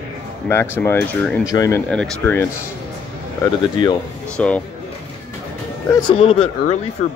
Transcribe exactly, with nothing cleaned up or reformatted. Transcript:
Maximize your enjoyment and experience out of the deal. So that's a little bit early for.